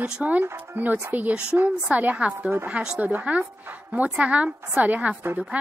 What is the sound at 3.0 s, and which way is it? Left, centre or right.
A woman's voice, right.